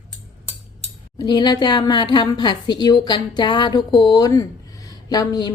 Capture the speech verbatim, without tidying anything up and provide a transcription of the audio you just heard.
วันนี้เราจะมาทำผัดซีอิ๊วกันจ้าทุกคน เรามี